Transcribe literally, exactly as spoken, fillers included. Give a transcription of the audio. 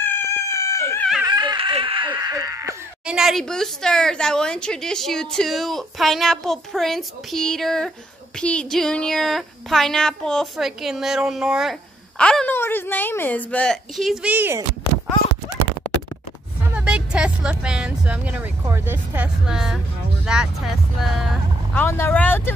Hey, Natty Boosters, I will introduce you to Pineapple Prince Peter, Pete Junior, Pineapple freaking Little Nort. I don't know what his name is, but he's vegan. Oh. I'm a big Tesla fan, so I'm gonna record this Tesla, that Tesla, on the road to